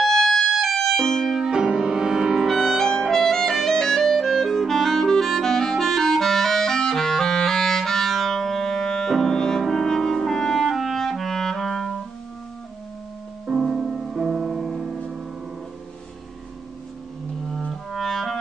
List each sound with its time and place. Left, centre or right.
0.0 s music: centre
1.4 s music: centre
2.4 s music: centre
9.6 s clarinet: centre
13.5 s music: centre
17.6 s clarinet: centre